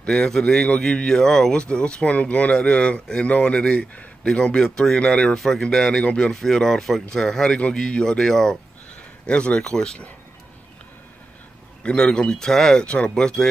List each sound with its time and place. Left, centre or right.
0.0 s speech: centre
9.2 s speech: centre
11.8 s speech: centre